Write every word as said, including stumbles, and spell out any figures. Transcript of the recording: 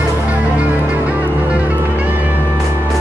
(no speech)